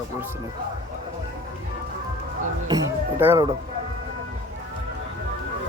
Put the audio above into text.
করছি না। টাকাটা ওটা।